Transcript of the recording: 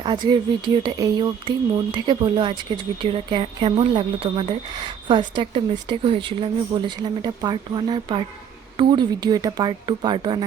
আজকের ভিডিওটা এই অবধি। মন থেকে বলো আজকের ভিডিওটা কেমন লাগলো তোমাদের। ফার্স্টে একটা মিস্টেক হয়েছিল, আমি বলেছিলাম এটা পার্ট 1 আর পার্ট 2-র ভিডিও, এটা পার্ট 2, পার্ট 1।